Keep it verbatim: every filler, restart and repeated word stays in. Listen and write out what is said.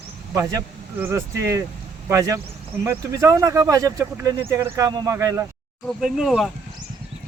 भाजप रस्ते, भाजप, मग तुम्ही जाऊ नका भाजपच्या कुठल्या नेत्याकडे कामं मागायला, रुपये मिळवा.